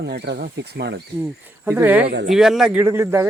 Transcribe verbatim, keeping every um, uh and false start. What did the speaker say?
Nitrogen fix ಮಾಡುತ್ತೆ. ಅಂದ್ರೆ ಇವೆಲ್ಲ ಗಿಡಗಳಿದ್ದಾಗ.